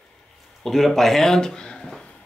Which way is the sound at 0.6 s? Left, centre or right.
Centre.